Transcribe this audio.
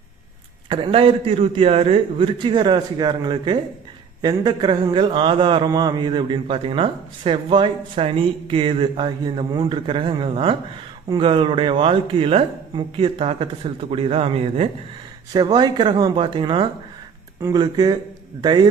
2026 விருச்சிக ராசிக்காரங்களுக்கு எந்த கிரகங்கள் ஆதாரமாக அமையுது அப்படின்னு பார்த்தீங்கன்னா, செவ்வாய், சனி, கேது ஆகிய இந்த 3 கிரகங்கள் தான் உங்களுடைய வாழ்க்கையில் முக்கிய தாக்கத்தை செலுத்தக்கூடியதாக அமையுது. செவ்வாய் கிரகம் பார்த்தீங்கன்னா உங்களுக்கு